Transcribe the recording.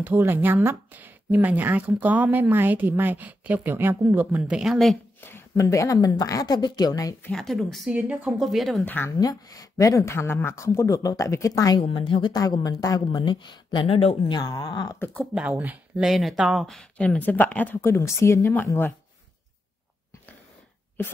Thôi là nhanh lắm. Nhưng mà nhà ai không có máy may thì may theo kiểu em cũng được, mình vẽ lên. Mình vẽ là mình vẽ theo cái kiểu này, vẽ theo đường xiên nhá, không có vẽ đường thẳng nhá. Vẽ đường thẳng là mặc không có được đâu, tại vì cái tay của mình, theo cái tay của mình ấy là nó độ nhỏ từ khúc đầu này lên này to, cho nên mình sẽ vẽ theo cái đường xiên nhé mọi người.